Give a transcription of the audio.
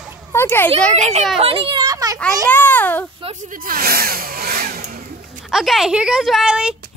Okay, there goes Riley. Pointing it at my face. I know. Most of the time. Okay, here goes Riley.